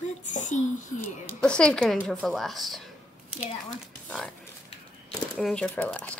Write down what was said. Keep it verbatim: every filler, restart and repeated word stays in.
Let's see here. Let's save Greninja for last. Yeah, that one. Alright. Greninja for last.